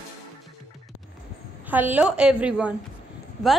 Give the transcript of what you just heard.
Hello everyone.